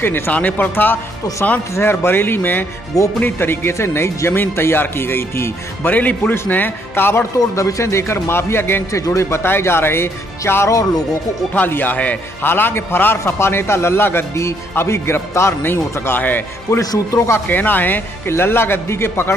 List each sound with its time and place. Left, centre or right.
0.0 s a man's voice: left
7.3 s speech: left
11.5 s a man's voice: left